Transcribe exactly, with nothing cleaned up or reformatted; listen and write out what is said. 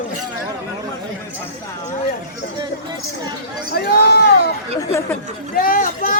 ஐயோ, டேய் அப்பா.